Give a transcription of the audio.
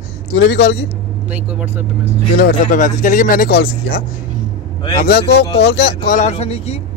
तूने भी कॉल की? नहीं, कोई व्हाट्सएप पे मैसेज। तूने व्हाट्सएप पे मैसेज किया, लेकिन मैंने कॉल किया। हमजा को कॉल आंसर नहीं की।